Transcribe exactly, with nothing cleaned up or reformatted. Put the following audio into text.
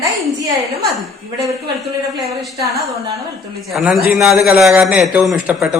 ഇഞ്ചി ആയാലും മതി. ഇവിടെ ഇവർക്ക് വെളുത്തുള്ളിയുടെ ഫ്ലേവർ ഇഷ്ടമാണ്, അതുകൊണ്ടാണ് വെളുത്തുള്ളി ചേർത്തത്. കണ്ണൻ ജീനാഥ് കലാകാരന് ഏറ്റവും ഇഷ്ടപ്പെട്ട.